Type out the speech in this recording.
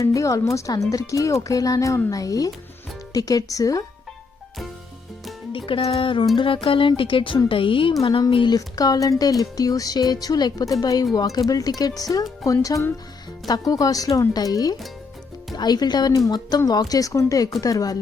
అండి, ఆల్మోస్ట్ అందరికీ ఒకేలానే ఉన్నాయి టికెట్స్. అండ్ ఇక్కడ రెండు రకాలైన టికెట్స్ ఉంటాయి. మనం ఈ లిఫ్ట్ కావాలంటే లిఫ్ట్ యూస్ చేయొచ్చు, లేకపోతే by walkable tickets కొంచెం తక్కువ కాస్ట్లో ఉంటాయి. ఐఫిల్ టవర్ని మొత్తం వాక్ చేసుకుంటూ ఎక్కుతారు వాళ్ళు.